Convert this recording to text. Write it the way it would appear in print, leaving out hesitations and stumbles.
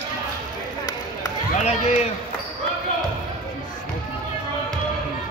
Right idea.